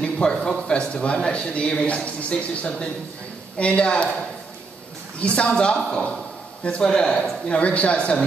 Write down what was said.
Newport Folk Festival. I'm not sure the year, maybe 66 or something. And he sounds awful. That's what, you know, Rick Shaw said.